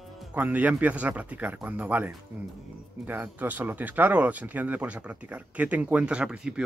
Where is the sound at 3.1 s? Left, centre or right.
Right.